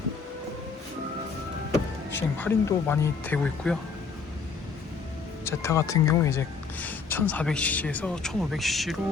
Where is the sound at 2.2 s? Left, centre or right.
Centre.